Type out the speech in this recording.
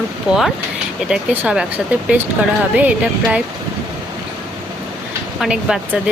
পর এটাকে সব একসাথে পেস্ট করা হবে। এটা প্রায় অনেক বাচ্চাদের।